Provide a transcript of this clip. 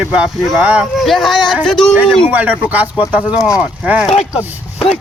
বাপ রে বাপ। বেহাই আছে দু। এই যে মোবাইলটা একটু কাজ করতেছে যখন, হ্যাঁ। ওই কবি।